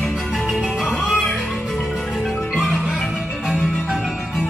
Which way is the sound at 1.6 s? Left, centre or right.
Centre.